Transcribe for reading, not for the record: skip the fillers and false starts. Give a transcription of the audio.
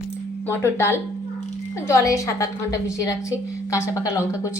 মটর ডাল জলে 7-8 ঘন্টা ভিজিয়ে রাখছি, কাঁচা পাকা লঙ্কা কুচি।